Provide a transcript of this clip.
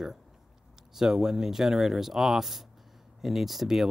So when the generator is off, it needs to be able